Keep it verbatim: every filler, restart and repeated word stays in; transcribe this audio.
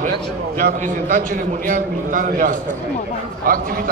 De a prezenta ceremonia militară de astăzi. Activitatea.